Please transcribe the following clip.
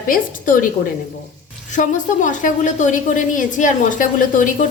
Paste তৈরি করে নেব। সমস্ত মশলাগুলো তৈরি করে নিয়েছি। আর মশলাগুলো তৈরি করতে